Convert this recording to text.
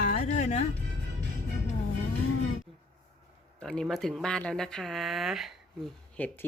ด้วยนะ โอ้โห ตอนนี้มาถึงบ้านแล้วนะคะ นี่เห็ดที่